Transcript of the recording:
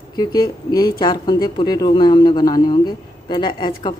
क्योंकि यही 4 फंदे पूरे रो में हमने बनाने होंगे। पहला एच का।